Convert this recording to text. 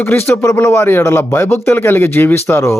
క్రీస్తు ప్రభుల వారి ఎడల భయభక్తులు కలిగి జీవిస్తారో.